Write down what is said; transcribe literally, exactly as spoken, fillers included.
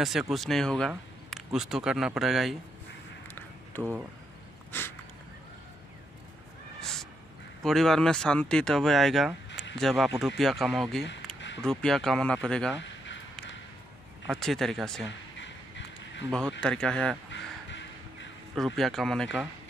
से कुछ नहीं होगा, कुछ तो करना पड़ेगा ही। तो परिवार में शांति तब आएगा जब आप रुपया कमाओगे। रुपया कमाना पड़ेगा अच्छे तरीका से। बहुत तरीका है रुपया कमाने का।